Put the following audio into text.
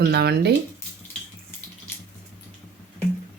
ఉందామండి.